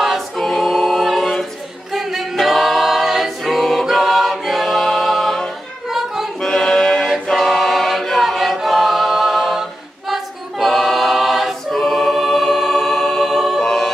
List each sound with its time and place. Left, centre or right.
0.0 s choir: centre
2.0 s a capella: centre
5.9 s a sound: centre
6.4 s music: centre
7.3 s choir: centre
13.7 s a capella: centre